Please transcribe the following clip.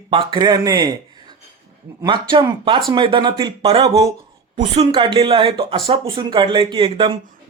पाखऱ्याने मागच्या 5 मैदानातील पराभव पुसून काढलेला आहे. तो असा पुसून काढलाय की एकदम.